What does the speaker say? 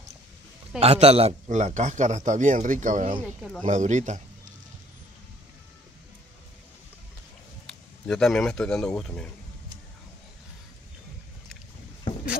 Pero hasta la cáscara está bien rica, ¿verdad? Sí, madurita. Yo también me estoy dando gusto, miren.